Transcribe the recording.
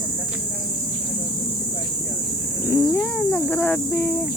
Yan, na grabe.